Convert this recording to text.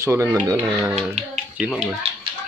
Sôi lên lần nữa là chín mọi người.